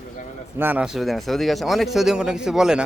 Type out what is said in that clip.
না না, অসুবিধা নেই। সৌদি গেছে অনেক, সৌদি কোনো কিছু বলে না।